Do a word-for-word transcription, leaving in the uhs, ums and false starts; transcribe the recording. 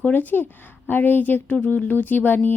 করেছি। আর এই যে একটু লুচি বানিয়ে।